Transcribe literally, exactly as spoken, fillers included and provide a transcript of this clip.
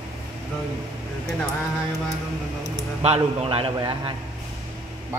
Rồi cái nào A hai, A ba nó nó Ba luồng còn lại là về A hai.